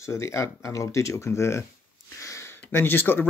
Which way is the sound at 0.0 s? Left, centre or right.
Left.